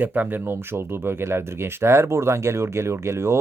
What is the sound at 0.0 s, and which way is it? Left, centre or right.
Speech, right.